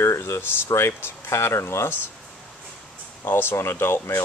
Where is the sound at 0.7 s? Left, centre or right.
Left.